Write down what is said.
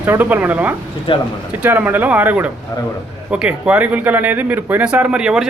చౌటుప్పల్ మండలమా? చిట్యాల మండలం. చిట్యాల మండలం, Aregudem. అరగూడెం. Okay, quarry గుల్కలు అనేది మీరు పోయినసారి మరి ఎవరు